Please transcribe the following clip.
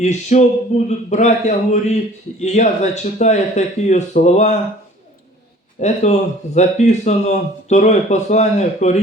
Еще будут братья говорить, и я зачитаю такие слова. Это записано второе послание.